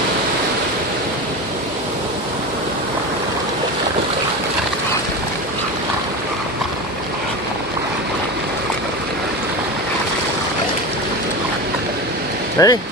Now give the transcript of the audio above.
Ready?